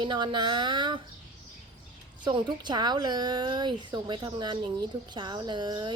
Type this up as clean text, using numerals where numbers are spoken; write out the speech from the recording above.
นอนนะ ส่งทุกเช้าเลย ส่งไปทำงานอย่างนี้ทุกเช้าเลย